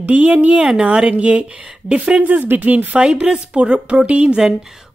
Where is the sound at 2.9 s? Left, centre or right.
Right.